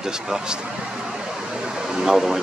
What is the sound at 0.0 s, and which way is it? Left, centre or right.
Speech, centre.